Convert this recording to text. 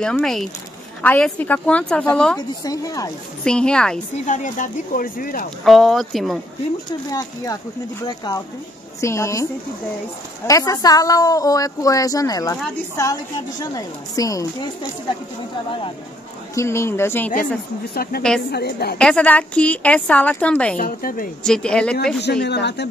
Amei. Aí esse fica quanto, a senhora falou? Fica de R$ 100. R$ 100. Tem variedade de cores, viu, Iral? Ótimo. Temos também aqui a cortina de blackout. Sim. Tá de 110. Essa é sala ou é janela? Tem a de sala e tem a de janela. Sim. Tem esse tecido aqui também trabalhado. Que linda, gente. Essa daqui é sala também. Sala também. Gente, ela é perfeita.